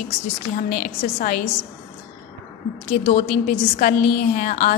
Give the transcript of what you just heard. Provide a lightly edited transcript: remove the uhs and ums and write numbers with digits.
जिसकी हमने एक्सरसाइज के 2-3 पेजेस कर लिए हैं। आज।